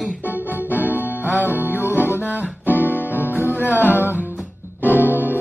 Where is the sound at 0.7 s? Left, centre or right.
Right.